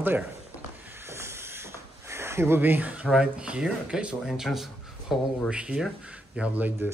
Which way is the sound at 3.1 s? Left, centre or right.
Centre.